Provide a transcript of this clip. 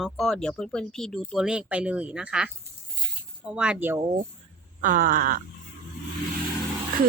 ก็เดี๋ยวเพื่อนๆพี่ดูตัวเลขไปเลยนะคะ เพราะว่าเดี๋ยว คือ